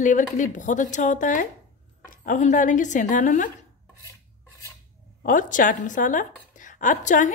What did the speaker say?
Flavour के लिए बहुत अच्छा होता है। अब हम डालेंगे सेंधा नमक और चाट मसाला। आप चाहें।